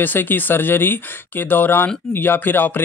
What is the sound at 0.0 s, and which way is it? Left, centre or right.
Speech, left.